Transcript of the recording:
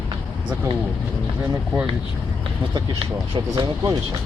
За кого? За Януковича. Ну так и что? Что, ты за Януковича?